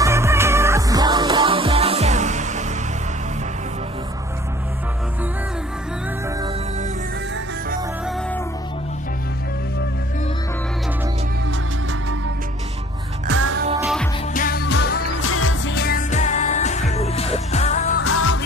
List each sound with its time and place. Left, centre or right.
0.0 s music: centre; by 2.6 s right
13.7 s music: centre
14.3 s music: left
15.2 s music: left
18.0 s music: left